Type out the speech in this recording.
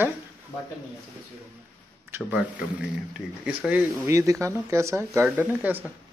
है? बाथटब नहीं है किसी रूम में। अच्छा, बाथटब नहीं है, ठीक है। इसका ये व्यू दिखाना कैसा है, गार्डन है कैसा?